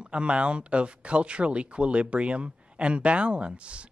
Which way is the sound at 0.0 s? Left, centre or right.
Right.